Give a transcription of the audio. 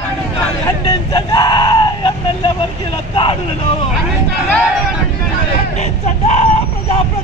ఖండించండి ఎమ్మెల్యే వర్గీయుల దాడులను, ఖండించండి. ప్రజా.